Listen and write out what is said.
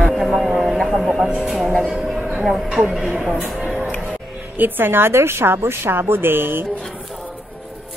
Na mga nakabukas na food dito. It's another shabu-shabu day.